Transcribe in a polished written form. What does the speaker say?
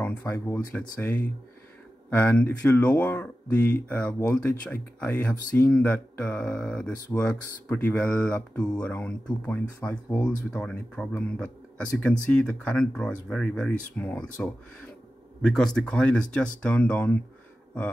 Around 5 volts, let's say. And if you lower the voltage, I have seen that this works pretty well up to around 2.5 volts without any problem. But as you can see, the current draw is very, very small. So because the coil is just turned on.